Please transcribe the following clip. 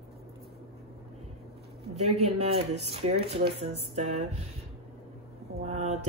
They're getting mad at the spiritualists and stuff. Wow.